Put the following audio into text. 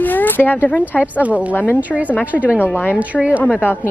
They have different types of lemon trees. I'm actually doing a lime tree on my balcony.